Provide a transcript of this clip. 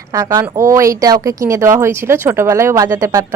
কারণ ও এইটা ওকে কিনে দেওয়া হয়েছিল ছোটোবেলায়, ও বাজাতে পারতো।